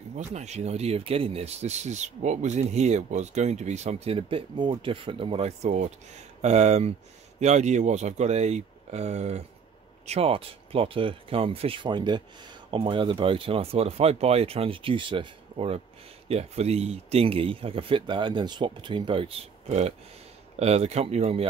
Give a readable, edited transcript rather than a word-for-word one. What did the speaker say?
It wasn't actually an idea of getting this. This is what was in here was going to be something a bit more different than what I thought. The idea was I've got a chart plotter come Fishfinder on my other boat, and I thought if I buy a transducer or a yeah for the dinghy, I could fit that and then swap between boats. But the company rang me